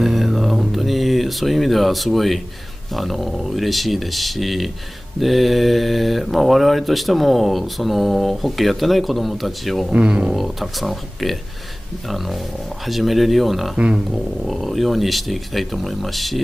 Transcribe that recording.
だから本当にそういう意味ではすごい嬉しいですし、で、まあ、我々としてもそのホッケーやってない子どもたちをこうたくさんホッケー始めれるような、ようにしていきたいと思いますし。